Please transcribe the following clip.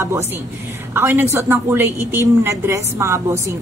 Bossing. Ako ay nagsuot ng kulay itim na dress, mga bossing.